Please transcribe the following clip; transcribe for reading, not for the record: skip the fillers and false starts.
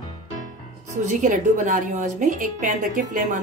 सूजी के लड्डू बना रही हूँ आज मैं। एक पैन रख के फ्लेम ऑन।